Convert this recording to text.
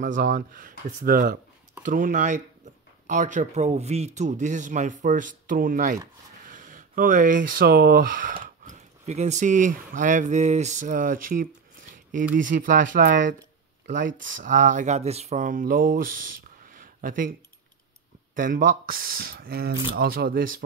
Amazon. It's the ThruNite Archer Pro V2. This is my first ThruNite. Okay, so you can see I have this cheap EDC flashlight lights. I got this from Lowe's, I think 10 bucks, and also this